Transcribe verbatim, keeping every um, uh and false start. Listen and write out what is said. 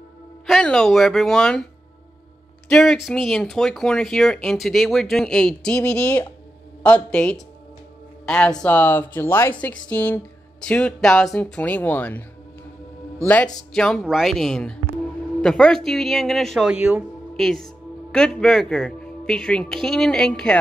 Hello everyone, Derek's Media and Toy Corner here, and today we're doing a D V D update as of July sixteenth, two thousand twenty-one. Let's jump right in. The first D V D I'm gonna show you is Good Burger, featuring Kenan and Kel.